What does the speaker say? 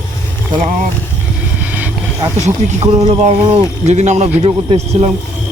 তাহলে আমার এত শক্তি কী করে হলো বাবা বলো? যেদিন আমরা ভিডিও করতে এসেছিলাম।